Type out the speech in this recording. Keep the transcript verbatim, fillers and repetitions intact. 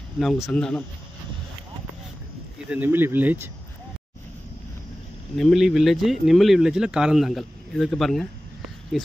நான் உங்கள் சந்தானம். இது நெமிலி வில்லேஜ். நெமிலி வில்லேஜ், நெமிலி வில்லேஜில் காரந்தாங்கல் இதுக்கு பாருங்கள்.